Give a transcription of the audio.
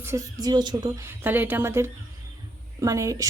Zero ছোটো। তাহলে এটা আমাদের মানে।